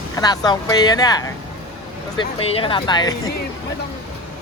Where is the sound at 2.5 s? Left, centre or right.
Centre.